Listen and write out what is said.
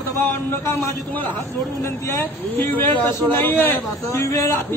दबाव आणू नका. माझी तुम्हाला हात जोडून विनंती आहे, ही वेळ तशी नाही आहे, ही वेळ.